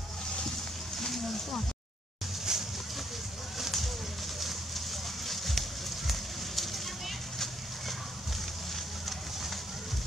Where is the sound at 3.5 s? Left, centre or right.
Centre.